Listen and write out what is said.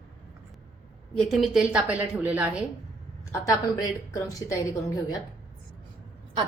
येथे मी तेल तापायला ठेवलेलं आहे. आता आपण ब्रेड क्रम्सची तयारी करून घेऊयात.